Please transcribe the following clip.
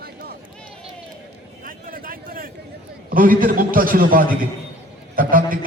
রোহিতের মুখটা ছিল বাঁ দিকে, তার ডান দিক।